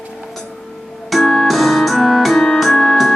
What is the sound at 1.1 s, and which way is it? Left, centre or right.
Keyboard, centre.